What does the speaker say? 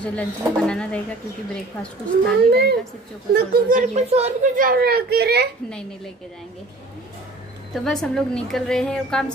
मुझे लंच भी बनाना रहेगा क्योंकि ब्रेकफास्ट कुछ था नहीं ढंग का, सिर्फ चोको। मेरे को घर पर छोड़ के जा रहा है। नहीं, लेके जाएंगे। तो बस हम लोग निकल रहे हैं और काम।